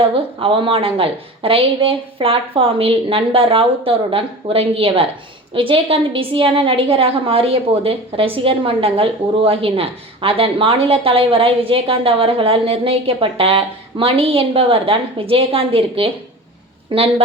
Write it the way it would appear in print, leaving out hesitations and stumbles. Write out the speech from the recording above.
அவமானங்கள். ரயில்வே பிளாட்பார்மில் நண்பர் ராவுத்தருடன் உறங்கியவர். விஜயகாந்த் பிஸியான நடிகராக மாறிய போது ரசிகர் மன்றங்கள் உருவாகின. அதன் மாநில தலைவராய் விஜயகாந்த் அவர்களால் நிர்ணயிக்கப்பட்ட மணி என்பவர்தான் விஜயகாந்திற்கு நண்பர்.